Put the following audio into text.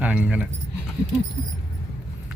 അങ്ങനെ.